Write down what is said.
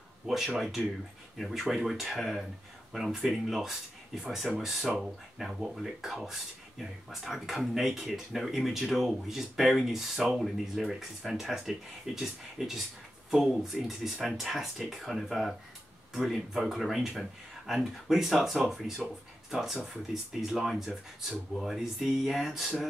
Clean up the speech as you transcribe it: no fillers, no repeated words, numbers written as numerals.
What shall I do? You know, which way do I turn when I'm feeling lost? If I sell my soul, now what will it cost? You know, must I become naked? No image at all. He's just bearing his soul in these lyrics. It's fantastic. It just falls into this fantastic kind of brilliant vocal arrangement. And when he starts off, and he sort of starts off with these lines of, so what is the answer?